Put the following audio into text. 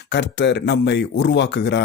கர்த்தர் நம்மை உருவாக்குகிறார்.